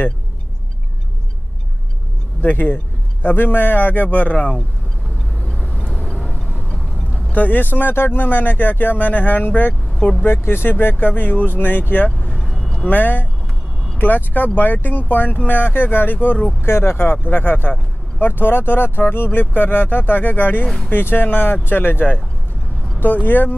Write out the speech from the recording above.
देखिए अभी मैं आगे बढ़ रहा हूँ। तो इस मेथड में मैंने क्या किया, मैंने hand brake, foot brake, किसी ब्रेक का भी यूज़ नहीं किया। मैं क्लच का बाइटिंग पॉइंट में आके गाड़ी को रुक के रखा था और थोड़ा थोड़ा थ्रॉटल ब्लिप कर रहा था ताकि गाड़ी पीछे ना चले जाए। तो ये।